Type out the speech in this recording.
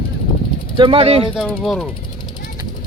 Cemari. Boru.